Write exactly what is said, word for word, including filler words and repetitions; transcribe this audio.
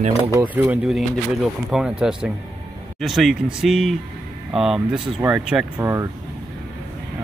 And then we'll go through and do the individual component testing. Just so you can see, um, this is where I checked for.